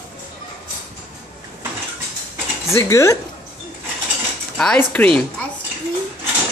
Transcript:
Is it good? Ice cream. Ice cream.